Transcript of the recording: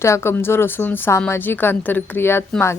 कमजोर असून सामाजिक आंतरक्रियात मागे.